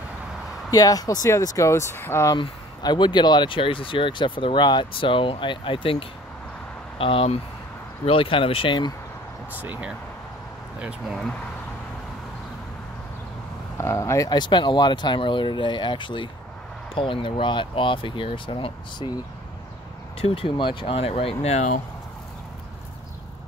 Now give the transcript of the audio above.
Yeah, we'll see how this goes. I would get a lot of cherries this year, except for the rot, so I think really kind of a shame. Let's see here. There's one. I spent a lot of time earlier today actually pulling the rot off of here, so I don't see too much on it right now.